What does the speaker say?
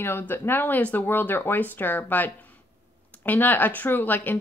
Not only is the world their oyster, but in a true, like in